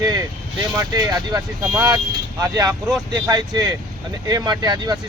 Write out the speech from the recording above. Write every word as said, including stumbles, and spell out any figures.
છે. તે માટે આદિવાસી સમાજ આજે આક્રોશ દેખાય છે અને એ માટે આદિવાસી.